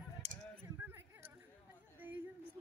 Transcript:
Siempre me quedo.